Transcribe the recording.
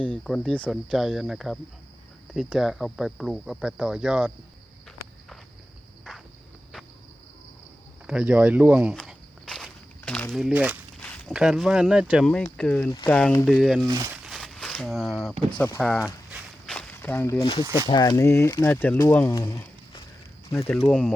คนที่สนใจนะครับ ที่จะเอาไปปลูกเอาไปต่อยอด ทยอยร่วง มาเรื่อยๆ คาดว่าน่าจะไม่เกินกลางเดือน พฤษภา กลางเดือนพฤษภานี้น่าจะร่วง หมด